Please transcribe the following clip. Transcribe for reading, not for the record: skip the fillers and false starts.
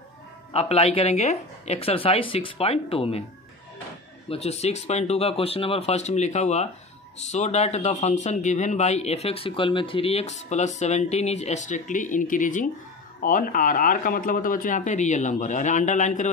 Apply करेंगे exercise 6.2 में। बच्चों 6.2 का question number first में लिखा हुआ, show that the function given by f x equal में 3x plus 17 is strictly increasing on R। R का मतलब होता है बच्चों यहाँ पे रियल नंबर है, और अंडरलाइन करें।